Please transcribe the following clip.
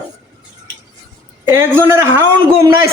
একজনের হাউন ঘুম নাই।